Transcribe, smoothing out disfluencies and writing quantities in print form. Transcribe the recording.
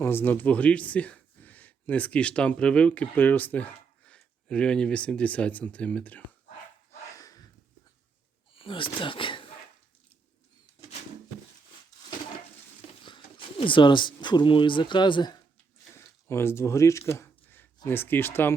Ось на двогрічці низький штамб прививки, прирости в районі 80 см. Ось так. Зараз формую закази. Ось двогрічка, низький штамб.